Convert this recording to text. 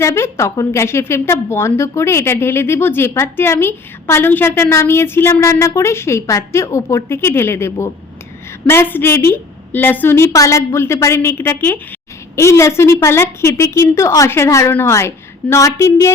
যাবে তখন গ্যাসের ফ্লেমটা বন্ধ করে এটা ঢেলে দেব। যে পাত্রে আমি পালং শাকটা নামিয়েছিলাম রান্না করে সেই পাত্রে ওপর থেকে ঢেলে দেব। ব্যাস রেডি, লাসুনি পালাক বলতে পারেন এটাকে। এই লাসুনি পালাক খেতে কিন্তু অসাধারণ হয়। নর্থ ইন্ডিয়ায়।